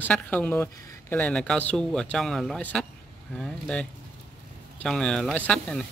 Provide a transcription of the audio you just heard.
Sắt không thôi. Cái này là cao su, ở trong là lõi sắt. Đấy, đây. Trong này là lõi sắt này này.